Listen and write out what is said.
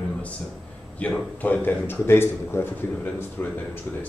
Jer to je termičko dejstvo, dakle efektivna vrednost struje je termičko dejstvo.